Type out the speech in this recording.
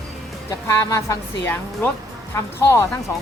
จะพามาฟังเสียงรถทำท่อทั้งสอง